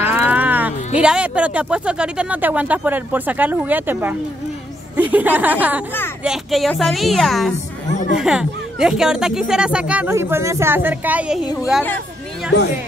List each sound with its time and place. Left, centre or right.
0.1 s a woman's voice: centre
12.5 s speech: left